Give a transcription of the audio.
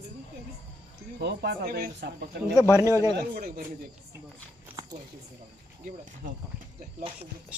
हो, पाहत आता साप पकडले. तुमचं भरणे वगैरे का? हो.